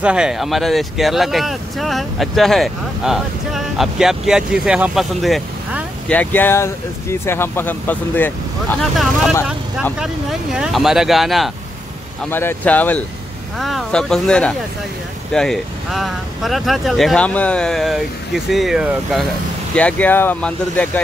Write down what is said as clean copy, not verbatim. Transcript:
है हमारा देश केरला का? अच्छा है। अच्छा है। हाँ। अच्छा है। आप क्या क्या चीज़ है हम पसंद है? हाँ? क्या क्या चीज़ है हम पसंद है? उतना तो हमारा जानकारी नहीं है। हमारा गाना, हमारा चावल, हाँ, सब पसंद है ना? सही है। चाहिए। हाँ, पराठा चलता है। हम किसी क्या क्या मंदिर देखा?